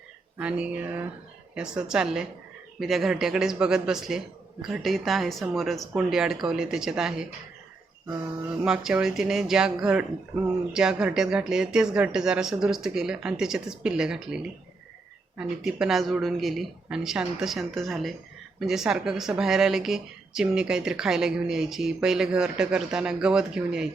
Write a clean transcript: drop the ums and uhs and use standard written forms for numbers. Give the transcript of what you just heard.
आणि असं चाललं आहे. मी त्या घरट्याकडेच बघत बसले. घरटं इथं आहे समोरच, कोंडी अडकवले त्याच्यात आहे. मागच्या वेळी तिने ज्या घरट्यात घातलेले तेच घरटं जरासं दुरुस्त केलं आणि त्याच्यातच पिल्लं घातलेली आणि ती पण आज उडून गेली आणि शांत शांत झाले. म्हणजे सारखं कसं बाहेर आलं की चिमणी काहीतरी खायला घेऊन यायची. पहिलं घरटं करताना गवत घेऊन यायची.